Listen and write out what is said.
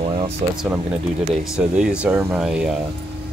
While, so that's what I'm going to do today. So these are my